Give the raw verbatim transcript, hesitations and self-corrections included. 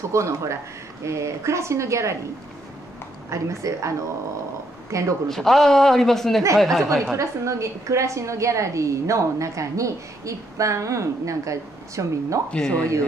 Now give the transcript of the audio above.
そこのほら、えー、暮らしのギャラリーありますよ、あの天禄のとこ。ああ、ありますね。ね、はいはいはいはい。あそこに暮らしの暮らしのギャラリーの中に一般なんか庶民のそういう。